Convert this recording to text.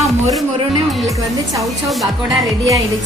மொறு மொறுன்னு உங்களுக்கு வந்து சவ் சவ் பக்கோடா ரெடி ஆயிடுச்சு.